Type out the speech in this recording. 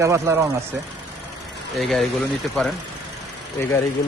পাতলা রং আছে, এই গাড়িগুলো নিতে পারেন। এই গাড়িগুলো।